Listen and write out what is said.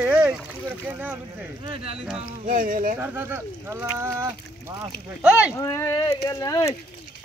এই।